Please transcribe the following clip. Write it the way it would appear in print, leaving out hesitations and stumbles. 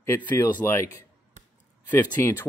It feels like 15,